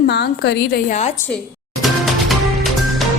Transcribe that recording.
માંગ કરી રહ્યા છે.